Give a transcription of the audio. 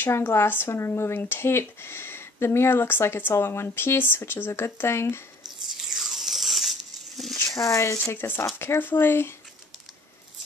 On glass when removing tape. The mirror looks like it's all in one piece, which is a good thing. I'm going to try to take this off carefully.